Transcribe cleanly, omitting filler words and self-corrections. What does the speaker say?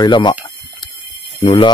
Lamah nula.